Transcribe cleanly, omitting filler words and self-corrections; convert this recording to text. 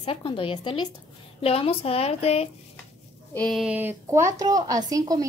Cuando ya esté listo, le vamos a dar de 4 a 5 minutos.